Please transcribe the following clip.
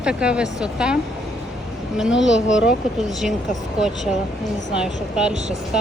Така висота. Минулого року тут жінка скочила. Не знаю, що далі стало.